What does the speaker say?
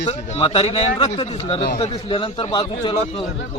म्हातारी नाही आणि रक्त दिसलं. रक्त दिसल्यानंतर बाजूच्या लोक.